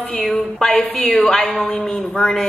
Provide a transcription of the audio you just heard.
By a few, I only mean Vernon.